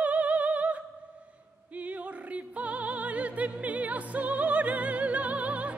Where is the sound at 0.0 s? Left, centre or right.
Right.